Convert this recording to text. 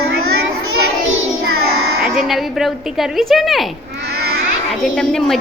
આજે નવી પ્રવૃત્તિ કરવી છે ને? આજે તમને.